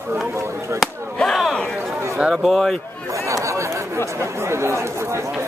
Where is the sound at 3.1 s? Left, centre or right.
Right.